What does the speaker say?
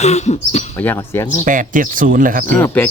บ่อยากเอาเสียเงิน 870เหรอครับเจ๊ เออ